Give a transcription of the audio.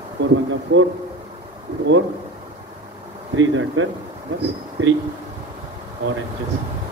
4 1 4, 4 3 12, बस 3 oranges.